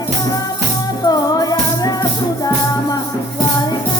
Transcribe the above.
તો આવ્યા સુદામા દ્વારિકા.